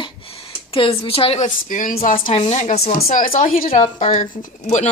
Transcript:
Because we tried it with spoons last time and it didn't go so well. So it's all heated up, or what